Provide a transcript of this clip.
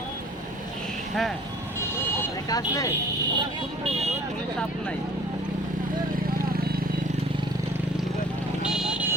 হ্যাঁ, একা আসলে কোনো চাপ নাই।